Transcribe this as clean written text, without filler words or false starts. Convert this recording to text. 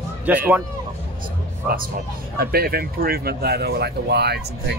Just one. Last one. A bit of improvement there though, with like the wides and things.